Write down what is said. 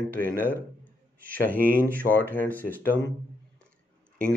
Trainer, Shaheen shorthand system.